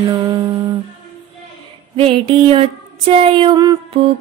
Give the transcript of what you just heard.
വെടിയൊച്ചയും.